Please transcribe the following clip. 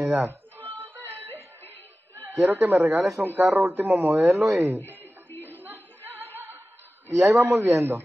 Quiero que me regales un carro último modelo y ahí vamos viendo.